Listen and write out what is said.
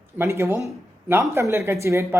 மன்னிக்கவும், நாம் தமிழர் கட்சி வேட்பாளர்.